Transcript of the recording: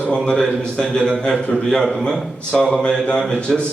Onlara elimizden gelen her türlü yardımı sağlamaya devam edeceğiz.